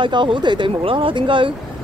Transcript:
覺好地地，無啦啦點解？